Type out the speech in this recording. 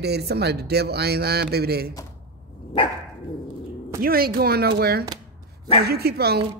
Daddy, somebody the devil, I ain't lying, baby daddy. You ain't going nowhere. Because you keep on.